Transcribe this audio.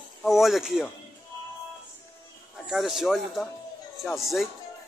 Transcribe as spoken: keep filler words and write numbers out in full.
Olha o óleo aqui, ó. A cara esse óleo, tá? Esse azeite.